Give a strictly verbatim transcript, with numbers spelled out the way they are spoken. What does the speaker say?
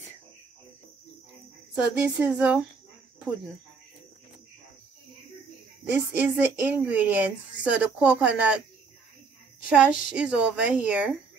So this is a pudding. This is the ingredients. So the coconut trash is over here.